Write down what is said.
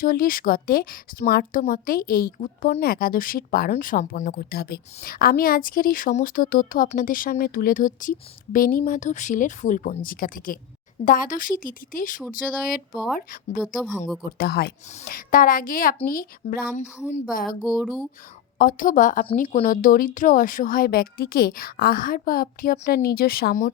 40 গতে স্মার্ত মতে এই উৎপন্ন একাদশীর পালন সম্পন্ন করতে হবে। আমি আজকের এই সমস্ত তথ্য আপনাদের সামনে তুলে ধরছি বেণীমাধব শীলের ফুল পঞ্জিকা থেকে। দ্বাদশী তিথিতে সূর্যোদয়ের পর ব্রত ভঙ্গ করতে হয়। তার আগে আপনি ব্রাহ্মণ বা গরু অথবা আপনি কোনো দরিদ্র অসহায় ব্যক্তিকে আহার বা আপনি আপনার নিজ সামর্থ্য।